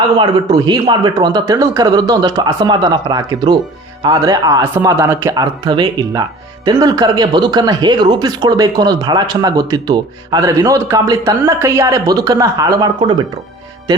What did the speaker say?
ಹಾಗೆ ಮಾಡಿಬಿಟ್ರು, ಹೀಗೆ ಮಾಡಿಬಿಟ್ರು ಅಂತ ತೆಂಡೂಲ್ಕರ್ ವಿರುದ್ಧ ಒಂದಷ್ಟು ಅಸಮಾಧಾನ ಹೊರಹಾಕಿದ್ರು. ಆದರೆ ಆ ಅಸಮಾಧಾನಕ್ಕೆ ಅರ್ಥವೇ ಇಲ್ಲ. ತೆಂಡೂಲ್ಕರ್ಗೆ ಬದುಕನ್ನು ಹೇಗೆ ರೂಪಿಸ್ಕೊಳ್ಬೇಕು ಅನ್ನೋದು ಬಹಳ ಚೆನ್ನಾಗಿ ಗೊತ್ತಿತ್ತು. ಆದರೆ ವಿನೋದ್ ಕಾಂಬ್ಳಿ ತನ್ನ ಕೈಯಾರೆ ಬದುಕನ್ನು ಹಾಳು ಮಾಡಿಕೊಂಡು ಬಿಟ್ರು.